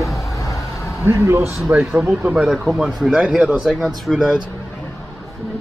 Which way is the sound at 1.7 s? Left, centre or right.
Right.